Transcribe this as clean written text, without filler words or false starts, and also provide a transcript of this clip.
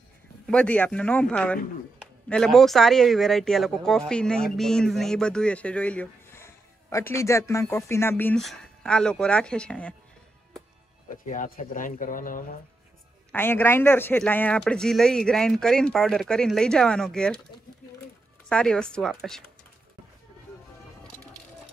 બધી આપને ન ભાવે એટલે બહુ સારી એવી વેરાયટી આ લોકો કોફી ને બીન્સ ને એ બધું એ છે, જોઈ લ્યો. આટલી જાતના કોફીના બીન્સ આ લોકો રાખે છે અહીંયા. પછી આ છે ગ્રાઇન્ડ કરવાનો આમાં. અહીંયા ગ્રાઇન્ડર છે, એટલે અહીંયા આપણે જે લઈ ગ્રાઇન્ડ કરીને પાવડર કરીને લઈ જવાનો ઘેર. સારી વસ્તુ આપે છે.